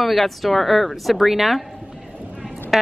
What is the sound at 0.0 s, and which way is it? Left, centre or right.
Speech, centre.